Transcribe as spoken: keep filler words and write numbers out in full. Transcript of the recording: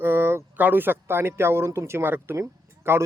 काढू शकता आणि त्यावरून तुमची मार्क तुम्ही काढू.